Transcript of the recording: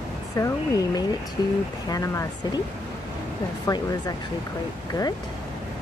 So we made it to Panama City. The flight was actually quite good.